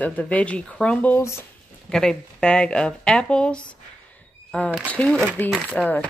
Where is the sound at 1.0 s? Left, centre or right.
Left.